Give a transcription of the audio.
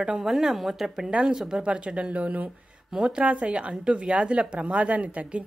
వలన మూత్రపిండాలను శుభ్రపరచడంలోనూ మూత్రాశయ అంటువ్యాధుల ప్రమాదాన్ని.